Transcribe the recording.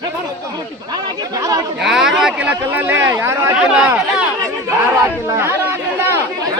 ಯಾರು ಹಾಕಿಲ್ಲ ಕಲ್ಲಲ್ಲಿ, ಯಾರು ಹಾಕಿಲ್ಲ, ಯಾರು ಹಾಕಿಲ್ಲ.